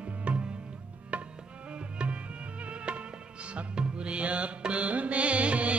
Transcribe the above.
ستگر اپنے۔